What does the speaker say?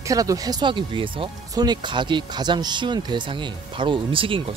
어떻게라도 해소하기 위해서 손이 가기 가장 쉬운 대상이 바로 음식인 것이죠.